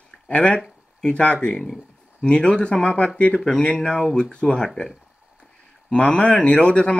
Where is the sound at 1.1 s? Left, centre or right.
Left.